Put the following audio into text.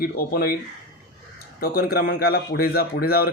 Open होईल. Token क्रमांकाला पुढे जा, पुढे जावर.